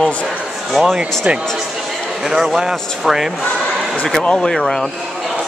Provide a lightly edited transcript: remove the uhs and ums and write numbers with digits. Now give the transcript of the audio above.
Long extinct. And our last frame, as we come all the way around,